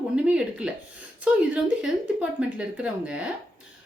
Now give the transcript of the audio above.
ஒன்றுமே எடுக்கல. ஸோ இதில் வந்து ஹெல்த் டிபார்ட்மெண்ட்டில் இருக்கிறவங்க.